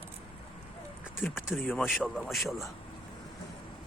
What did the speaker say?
Kıtır kıtır yiyor maşallah maşallah.